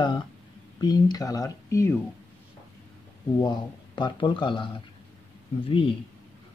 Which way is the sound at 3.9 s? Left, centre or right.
Centre.